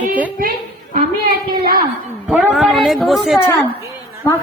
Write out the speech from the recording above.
আমি একলা। দোকান অনেক বসেছে।